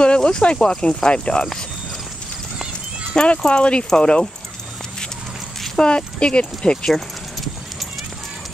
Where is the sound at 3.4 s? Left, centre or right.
Left.